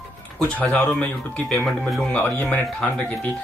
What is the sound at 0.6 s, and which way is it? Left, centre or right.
Speech, centre.